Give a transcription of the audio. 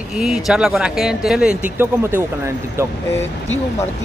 Y charla con la gente. En TikTok, ¿cómo te buscan en TikTok? Diego Martín.